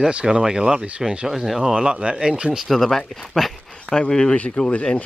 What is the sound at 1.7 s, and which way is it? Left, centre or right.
Speech, right.